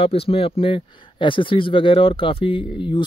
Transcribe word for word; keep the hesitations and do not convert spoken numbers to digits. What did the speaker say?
आप इसमें अपने एसेसरीज वगैरह और काफ़ी यूज़।